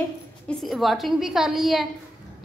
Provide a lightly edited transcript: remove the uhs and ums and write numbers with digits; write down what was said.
इस वाटरिंग भी कर ली है।